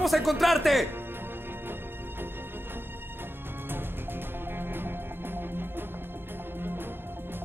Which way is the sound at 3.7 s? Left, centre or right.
Right.